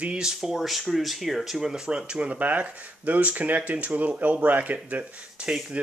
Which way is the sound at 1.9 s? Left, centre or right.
Right.